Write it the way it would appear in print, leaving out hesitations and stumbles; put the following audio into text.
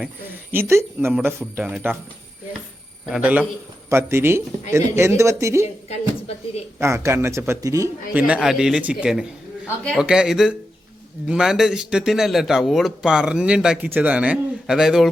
ഇത് നമ്മുടെ ഫുഡാണ് കേട്ടോ. കണ്ടല്ലോ, പത്തിരി. എന്ത് പത്തിരി? ആ, കണ്ണച്ച പത്തിരി. പിന്നെ അടിയിൽ ചിക്കന്. ഓക്കെ, ഇത് ഉമ്മാന്റെ ഇഷ്ടത്തിനല്ല കേട്ടോ, ഓള് പറഞ്ഞുണ്ടാക്കിച്ചതാണ്. അതായത് ഓൾ.